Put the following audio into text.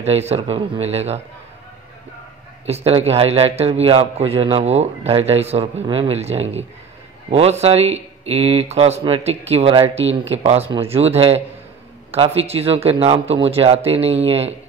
250 रुपये में मिलेगा। इस तरह के हाइलाइटर भी आपको जो है ना वो 250-250 रुपये में मिल जाएंगी। बहुत सारी कॉस्मेटिक की वैरायटी इनके पास मौजूद है। काफ़ी चीज़ों के नाम तो मुझे आते नहीं हैं।